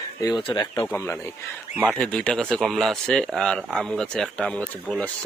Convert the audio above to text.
এই বছর একটাও কমলা নেই। মাঠে দুইটা গাছে কমলা আছে, আর আম গাছে একটা আম গাছে বোল আসছে।